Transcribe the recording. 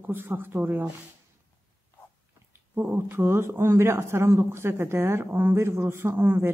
9 faktorial. Bu 30. 11-i açaram 9-a qədər. 11 vurulsun 10 verər.